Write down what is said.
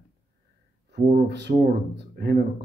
Four of Sword هنا.